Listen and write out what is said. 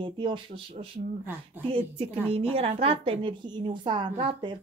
Dios tzikniniran rate nerjini usan rate.